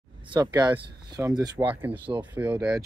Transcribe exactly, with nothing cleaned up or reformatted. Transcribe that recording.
What's up, guys? So I'm just walking this little field edge.